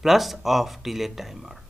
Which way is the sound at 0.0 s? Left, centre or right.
Centre.